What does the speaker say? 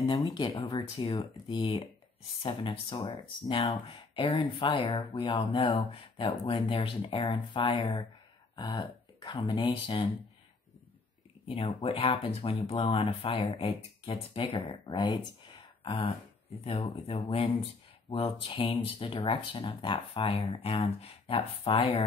And then we get over to the Seven of Swords. Now, air and fire, we all know that when there's an air and fire combination, you know, what happens when you blow on a fire? It gets bigger, right? The wind will change the direction of that fire, and that fire